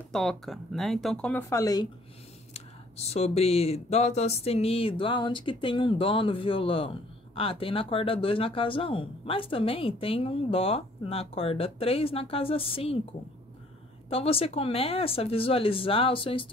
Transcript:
Toca, né? Então, como eu falei sobre dó sustenido, onde que tem um dó no violão? Ah, tem na corda 2 na casa 1, mas também tem um dó na corda 3 na casa 5. Então, você começa a visualizar o seu instrumento.